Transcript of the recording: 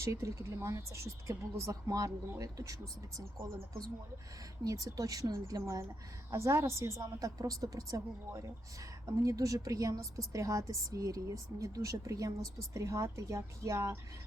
Вчительки, для мене це щось таке було захмарне. Думаю, я точно собі це ніколи не дозволю. Ні, це точно не для мене. А зараз я з вами так просто про це говорю. Мені дуже приємно спостерігати свій ріст, мені дуже приємно спостерігати, як я.